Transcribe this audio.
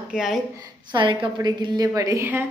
के आए, सारे कपड़े गिल्ले पड़े हैं।